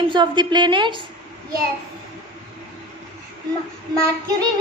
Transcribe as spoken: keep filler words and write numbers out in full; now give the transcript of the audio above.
Names of the planets? Yes. M- Mercury.